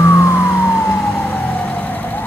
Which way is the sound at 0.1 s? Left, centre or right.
Left.